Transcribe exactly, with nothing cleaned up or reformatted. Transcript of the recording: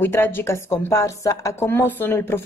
Cui tragica scomparsa ha commosso nel profondo.